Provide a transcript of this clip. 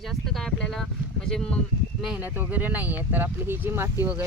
जास्त काय आपल्याला म्हणजे मेहनत वगैरे नाही आहे. तर आपली ही जी माती वगैरे.